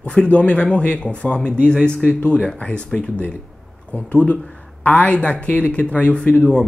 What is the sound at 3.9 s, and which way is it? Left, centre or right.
Speech, left.